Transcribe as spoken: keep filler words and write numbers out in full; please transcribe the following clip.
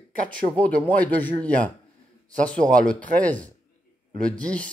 Quatre chevaux de moi et de Julien. Ça sera le treize, le dix,